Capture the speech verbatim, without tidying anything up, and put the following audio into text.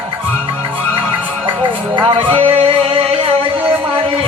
આવજે આવજે મારી.